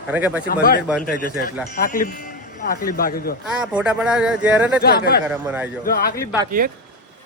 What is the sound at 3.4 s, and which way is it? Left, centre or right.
Speech, centre.